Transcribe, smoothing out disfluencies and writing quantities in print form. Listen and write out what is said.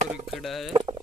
खड़ा है।